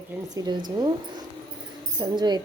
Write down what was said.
Friends, ఈరోజు సంజు.